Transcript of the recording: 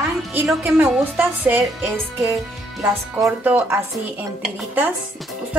Y lo que me gusta hacer es que las corto así en tiritas.